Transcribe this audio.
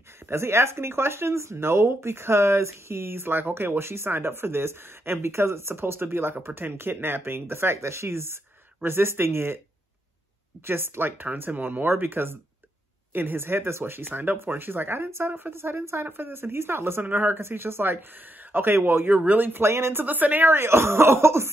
Does he ask any questions? No, because he's like, okay, well, she signed up for this. And because it's supposed to be like a pretend kidnapping, the fact that she's resisting it just like turns him on more, because in his head, that's what she signed up for. And she's like, I didn't sign up for this. I didn't sign up for this. And he's not listening to her because he's just like, okay, well, you're really playing into the scenario.